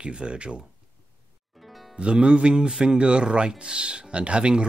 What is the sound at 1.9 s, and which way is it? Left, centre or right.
Speech, right.